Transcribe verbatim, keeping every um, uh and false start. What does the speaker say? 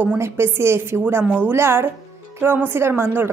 Como una especie de figura modular que vamos a ir armando el